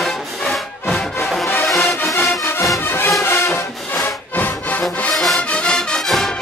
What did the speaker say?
(no speech)